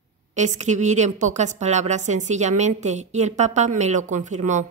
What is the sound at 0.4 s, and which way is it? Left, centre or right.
A woman's voice, right.